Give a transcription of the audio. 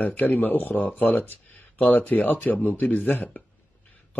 كلمة أخرى، قالت هي أطيب من طيب الذهب.